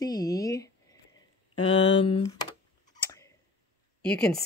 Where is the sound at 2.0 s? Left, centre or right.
Centre.